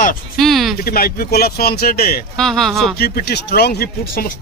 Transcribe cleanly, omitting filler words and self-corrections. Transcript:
It might be collapse one side. So keep it strong. He put some.